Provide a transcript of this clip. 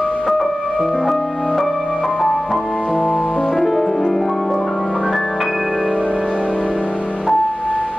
(no speech)